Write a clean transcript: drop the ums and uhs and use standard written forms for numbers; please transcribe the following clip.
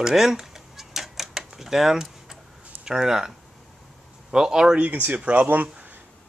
Put it in, put it down, turn it on. Well, already you can see a problem.